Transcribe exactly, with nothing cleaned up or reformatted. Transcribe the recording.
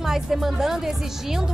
Mais demandando, exigindo.